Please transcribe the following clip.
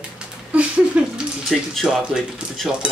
You take the chocolate, you put the chocolate